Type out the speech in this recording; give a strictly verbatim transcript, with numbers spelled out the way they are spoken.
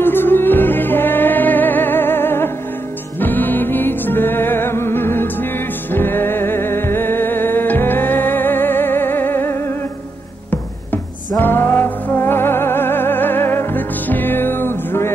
To care, teach them to share. Suffer the children.